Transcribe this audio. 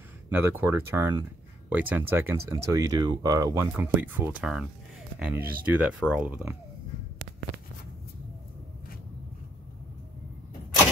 Another quarter turn, wait 10 seconds until you do one complete full turn, and you just do that for all of them.